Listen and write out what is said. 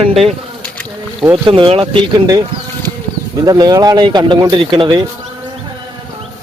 ഉണ്ട് പോത്ത് നീളത്തിലേക്കുണ്ട്. ഇതിന്റെ നീളാണ് ഈ കണ്ടുകൊണ്ടിരിക്കുന്നത്.